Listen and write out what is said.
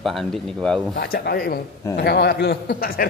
Pak Andi niku wau. Tak ajak tahu ya, Bang. Enggak mau lagi.